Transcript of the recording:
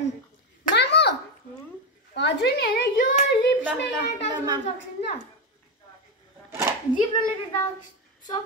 मामु, हजुर नि होइन, यो लिप्सले यहाँ टच गर्न सक्छ, जिब्रोले त टच।